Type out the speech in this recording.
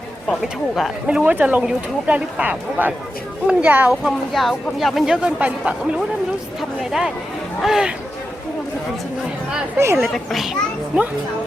บอกไม่ถูกอะ่ะ ไม่รู้ว่าจะลง YouTube ได้หรือเปล่า เพราะว่ามันยาวความยาวมันเยอะเกินไปหรือเปล่าก็ไม่รู้นะไม่รู้ทำไงได้ อ่ะไม่รู้จะเป็นยังไงไม่เห็นอะไรแปลกๆเนาะ